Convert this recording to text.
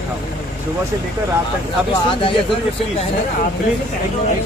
सुबह से लेकर रात तक। अभी सुन लीजिए गुरु जी, प्लीज प्लीज।